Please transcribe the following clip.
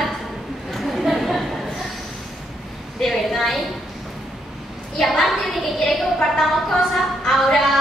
De verdad, ¿eh? Y aparte de que quiere que compartamos cosas, ahora.